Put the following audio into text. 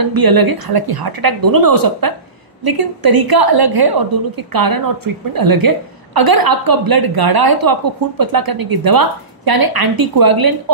भी अलग है। हालांकि हार्ट अटैक दोनों में हो सकता है, लेकिन तरीका अलग है और दोनों के कारण और ट्रीटमेंट अलग है। अगर आपका ब्लड गाढ़ा है तो आपको खून पतला करने की दवा यानी एंटीकोएगुलेंट।